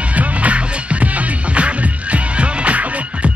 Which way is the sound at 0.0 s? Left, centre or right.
Right.